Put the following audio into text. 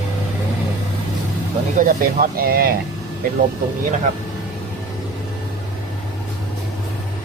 ตัวนี้ก็จะเป็น hot air เป็นลมตรงนี้นะครับ